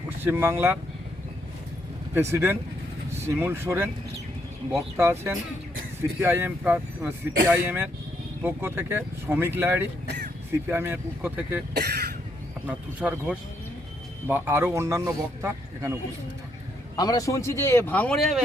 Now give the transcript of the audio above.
পশ্চিমবাংলার প্রেসিডেন্ট শিমুল সোরেন, বক্তা আছেন সিপিআইএমের পক্ষ থেকে শ্রমিক লাহিড়ী, সিপিআইএমের পক্ষ থেকে আপনার তুষার ঘোষ বা আরও অন্যান্য বক্তা এখানে উপস্থিত। আমরা শুনছি যে ভাঙড়ে।